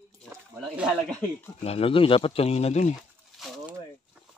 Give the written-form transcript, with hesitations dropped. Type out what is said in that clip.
Walang ilalagay. Lalagay, dapat kanina dun eh. Oo eh.